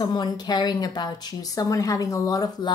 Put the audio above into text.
Someone caring about you, someone having a lot of love.